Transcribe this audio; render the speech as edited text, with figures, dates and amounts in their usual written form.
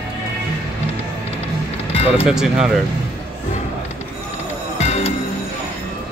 Go to 1500.